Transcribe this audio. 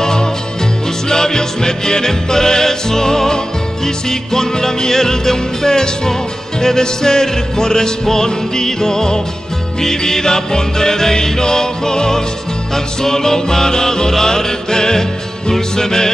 Tus labios me tienen preso, y si con la miel de un beso he de ser correspondido, mi vida pondré de hinojos tan solo para adorarte dulcemente.